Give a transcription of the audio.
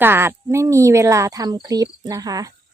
กาสไม่มีเวลาทำคลิปนะคะ